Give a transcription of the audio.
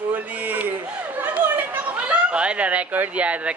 Uli. Nagulat ako. Wala. Okay, na-record yan.